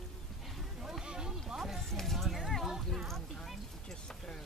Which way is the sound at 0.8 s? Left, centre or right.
Centre.